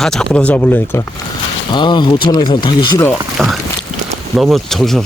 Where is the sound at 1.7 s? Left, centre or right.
Centre.